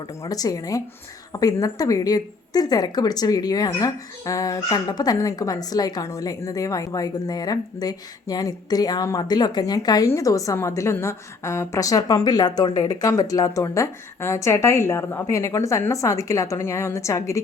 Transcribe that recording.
കൂടെ ചെയ്യണേ. അപ്പോൾ ഇന്നത്തെ വീഡിയോ ഇത്തിരി തിരക്ക് പിടിച്ച വീഡിയോയാണ്. കണ്ടപ്പോൾ തന്നെ നിങ്ങൾക്ക് മനസ്സിലായി കാണുമല്ലേ. ഇന്നതേ വൈകുന്നേരം ദേ ഞാൻ ഇത്തിരി ആ മതിലൊക്കെ ഞാൻ കഴിഞ്ഞ ദിവസം ആ മതിലൊന്ന് പ്രഷർ പമ്പില്ലാത്തതുകൊണ്ട് എടുക്കാൻ പറ്റില്ലാത്തതുകൊണ്ട് ചേട്ടായി ഇല്ലായിരുന്നു. അപ്പോൾ എന്നെക്കൊണ്ട് തന്നെ സാധിക്കില്ലാത്തതുകൊണ്ട് ഞാൻ ഒന്ന് ചകിരി.